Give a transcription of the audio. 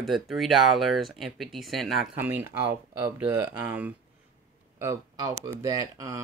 The $3.50 not coming off of the off of that.